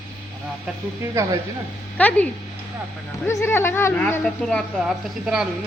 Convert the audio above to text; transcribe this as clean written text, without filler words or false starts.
अरे, आता टोपी घालायची ना. कधी? आता घालायची. दुसऱ्याला घालून. आता तुला आताशी तर आलोय ना.